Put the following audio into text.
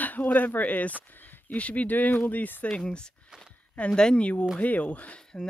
Whatever it is, you should be doing all these things and then you will heal. And